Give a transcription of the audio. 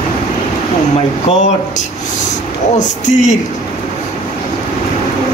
ও মাই god, অস্থির।